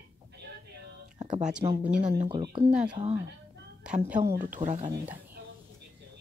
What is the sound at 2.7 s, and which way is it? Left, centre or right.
Speech, centre.